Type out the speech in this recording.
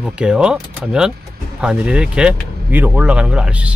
볼게요. 하면 바늘이 이렇게 위로 올라가는 걸 알 수 있습니다.